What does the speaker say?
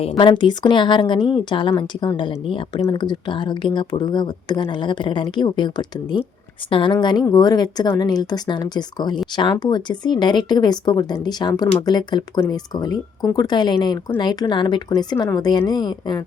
మనం తీసుకునే ఆహారం కానీ చాలా మంచిగా ఉండాలండి. అప్పుడే మనకు జుట్టు ఆరోగ్యంగా, పొడువుగా, ఒత్తుగా, నల్లగా పెరగడానికి ఉపయోగపడుతుంది. స్నానం కానీ గోరువెచ్చగా ఉన్న నీళ్ళతో స్నానం చేసుకోవాలి. షాంపూ వచ్చేసి డైరెక్ట్గా వేసుకోకూడదండి. షాంపూను మగ్గులోకి కలుపుకొని వేసుకోవాలి. కుంకుడుకాయలు అయినా అనుకో నైట్లో నానబెట్టుకునేసి మనం ఉదయాన్నే.